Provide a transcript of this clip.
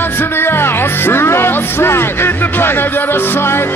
Hands in the air, a signal, a sign. In the Can I get a sign?